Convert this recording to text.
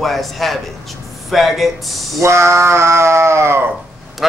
Ass have it, you faggots. Wow.